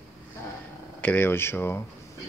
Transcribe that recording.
Creo yo.